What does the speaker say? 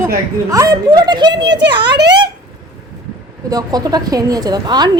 আরে পুরোটা খেয়ে নিয়েছে। আরে দেখো কতটা খেয়ে নিয়েছে, দেখো আর।